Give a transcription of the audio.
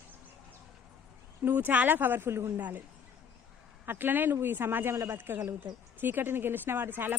నువ్వు చాలా పవర్ఫుల్గా ఉండాలి. అట్లనే నువ్వు ఈ సమాజంలో బతకగలుగుతావు. చీకటిని గెలిచిన వాడు చాలా.